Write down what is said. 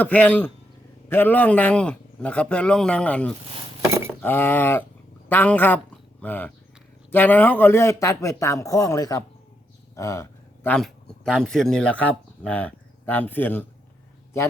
แผ่นรองนั่งนะครับ แผ่นรองนั่งอัน ตังครับ จากนั้นเขาก็เลื่อยตัดไปตามข้องเลยครับ ตามเส้นนี่แหละครับนะตามเส้น จาก